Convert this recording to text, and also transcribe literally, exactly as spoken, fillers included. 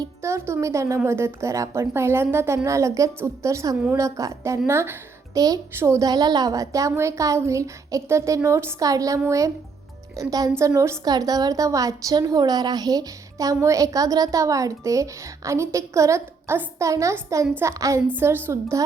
तर तुम्ही त्यांना मदत करा, पण पहिल्यांदा त्यांना लगेच उत्तर सांगू नका, त्यांना ते शोधायला लावा. त्यामुळे काय होईल, एकतर ते नोट्स काढल्यामुळे त्यांचं नोट्स काढता काढता वाचन होणार आहे, त्यामुळे एकाग्रता वाढते आणि ते करत असतानाच त्यांचा ॲन्सरसुद्धा.